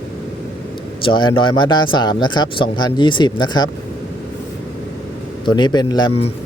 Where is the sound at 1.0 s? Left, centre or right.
Left.